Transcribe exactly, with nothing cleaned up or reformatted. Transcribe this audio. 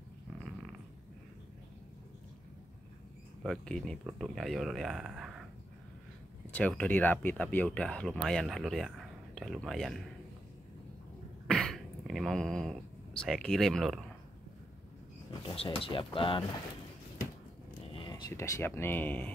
Hmm. Begini produknya ya lur ya. Jauh dari rapi tapi ya udah lumayan lah lur ya, udah lumayan. Ini mau saya kirim lur, udah saya siapkan. Ini sudah siap nih.